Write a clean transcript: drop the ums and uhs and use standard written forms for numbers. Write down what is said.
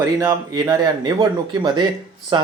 परिणाम येणाऱ्या निवडणुकीमध्ये.